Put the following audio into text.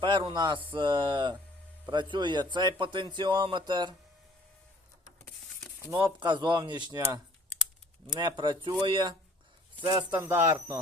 Тепер у нас працює цей потенціометр. Кнопка зовнішня не працює. Все стандартно.